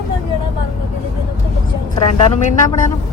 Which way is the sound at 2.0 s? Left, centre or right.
Left.